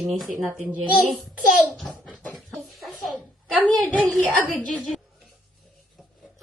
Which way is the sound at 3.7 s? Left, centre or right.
Centre.